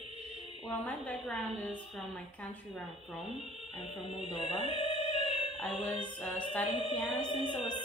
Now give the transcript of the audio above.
Well, my background is from my country where I'm from. I'm from Moldova. I was studying piano since I was